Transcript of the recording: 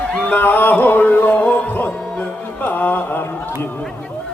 나 홀로 걷는 밤길.